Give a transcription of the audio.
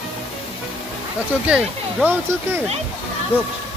That's okay. Go, it's okay. Look.